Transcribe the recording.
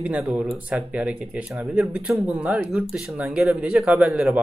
Bine doğru sert bir hareket yaşanabilir. Bütün bunlar yurt dışından gelebilecek haberlere bağlı.